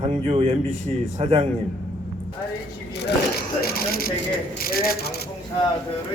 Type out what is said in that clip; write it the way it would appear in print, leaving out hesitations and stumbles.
광주 MBC 사장님, RHB는 전 세계 해외 방송사들의.